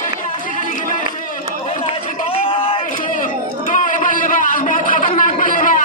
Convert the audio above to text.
आशिक अली के बैट से दो बल्लेबाज, बहुत खतरनाक बल्लेबाज।